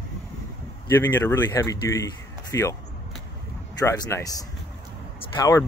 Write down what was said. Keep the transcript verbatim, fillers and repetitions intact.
giving it a really heavy duty feel. Drives nice. It's powered